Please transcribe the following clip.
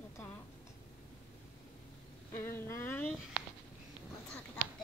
The back. And then we'll talk about